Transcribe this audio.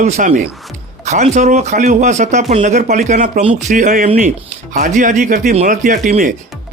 સામે. ખાન સરોવર ખાલી હોવા છતાં પણ નગરપાલિકાના પ્રમુખ શ્રી એમની હાજી હાજી કરતી મળતિયા ટીમે.